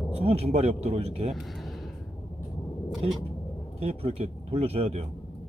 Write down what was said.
수분 증발이 없도록 이렇게 테이프를 이렇게 돌려줘야 돼요.